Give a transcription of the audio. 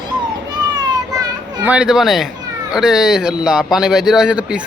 মারি দেবা নে। আরে আল্লাহ, পানি বাইরে রয়েছে তো পিস।